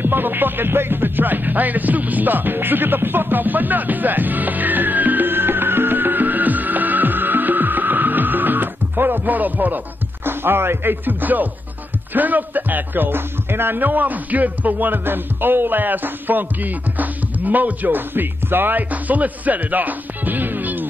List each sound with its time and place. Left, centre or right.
0.0 s music: right
10.2 s speech: right